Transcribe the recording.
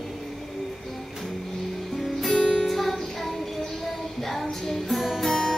ท่ามกลางเดือนและดาวที่